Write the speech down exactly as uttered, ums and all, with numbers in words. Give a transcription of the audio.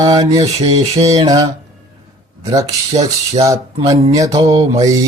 ન્યશેષેણ દ્રક્ષ્યસ્યાત્મન્યથો મયિ.